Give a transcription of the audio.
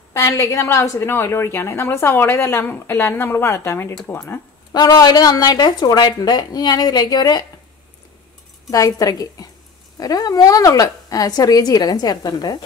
പാനിലേക്ക് നമ്മൾ ആവശ്യത്തിന് ഓയിൽ ഒഴിക്കുകയാണ്. നമ്മൾ സവോള ഇതെല്ലാം നമ്മൾ വഴറ്റാൻ വേണ്ടിയിട്ട് പോവാണ്. അപ്പോൾ നമ്മൾ ഓയിൽ നന്നായിട്ട് ചൂടായിട്ടുണ്ട്. ഇനി ഞാനിതിലേക്ക് ഒരു ഇതാ ഇത്രയ്ക്ക് ഒരു 3 നുള്ള് ചെറിയ ജീരകം ചേർത്തിട്ടുണ്ട്.